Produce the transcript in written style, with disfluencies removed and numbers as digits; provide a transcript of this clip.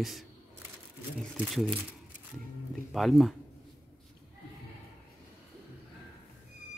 Es el techo de palma.